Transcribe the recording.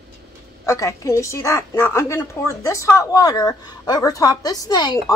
Okay, can you see that? Now I'm going to pour this hot water over top this thing.